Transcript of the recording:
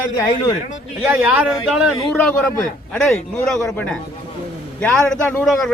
500. ஐயா யார் எடுத்தாலும் 100 ரூபா குறைப்பு. அடே 100 ரூபா குறைப்பு என்ன? யார் எடுத்தாலும் 100 ரூபா குறைப்பு.